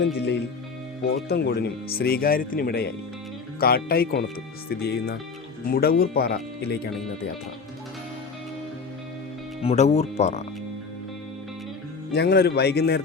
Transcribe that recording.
ജില്ലയിൽ പോത്തങ്കോടിനും ശ്രീകാര്യത്തിനുമിടയായി കാട്ടായിക്കോണത്ത് സ്ഥിതി ചെയ്യുന്ന മുടവൂർ പാറയിലേക്കാണ് ഇന്നത്തെ യാത്ര. മുടവൂർ പാറ. ഞങ്ങളൊരു വൈകുന്നേരത്തെ